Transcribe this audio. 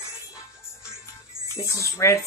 This is red.